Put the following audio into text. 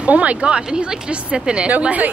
Oh my gosh, and he's just sipping it. No, he's